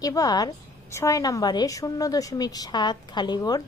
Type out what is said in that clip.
এবার 6 নম্বরে 0.7 খালিঘর।